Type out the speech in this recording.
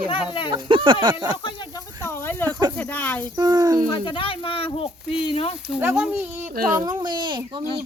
นั่นแหละ แล้วเขายังจะไปต่อไว้เลยเขาเสียดายกว่าจะได้มา6 ปีเนาะสูง แล้วก็มีอีกของน้องเมย์ก็มี